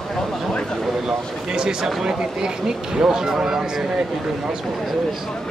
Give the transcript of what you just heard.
Das ist eine gute Technik. Ja, so jahrelange Bildung ausmachen.